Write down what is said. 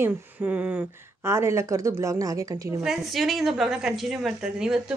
ಹಾಲೆಲ್ಲ ಕರೆದು ಬ್ಲಾಗ್ನ ಹಾಗೆ continue. Friends, ಈವ್ನಿಂಗಿಂದ ಬ್ಲಾಗ್ನ continue ಮಾಡ್ತಾ ಇದ್ದೀನಿ. ಇವತ್ತು.